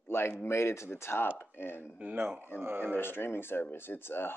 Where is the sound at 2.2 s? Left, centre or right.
Right.